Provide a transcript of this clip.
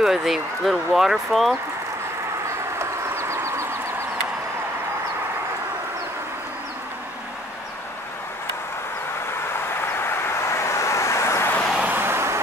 Of the little waterfall.